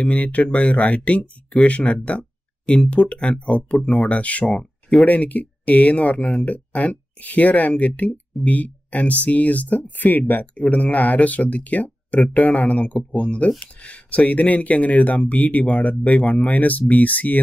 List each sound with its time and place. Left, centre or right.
0.0 s speech: left